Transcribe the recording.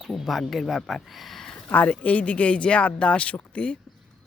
খুব ভাগ্যের ব্যাপার। আর এই দিকে এই যে আদ্যা শক্তি।